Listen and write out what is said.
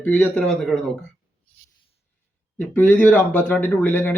PG എത്ര വന്നിട്ട് നോക്കാം. PG ഒരു 52-ന്റെ ഉള്ളിൽ തന്നെയാണ്.